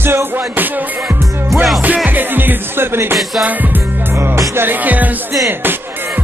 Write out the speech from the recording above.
2, 1, 2. Yo, I guess these niggas is slipping again, son. Yo, they can't understand.